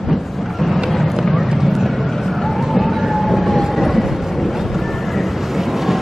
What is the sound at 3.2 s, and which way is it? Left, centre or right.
Train, centre.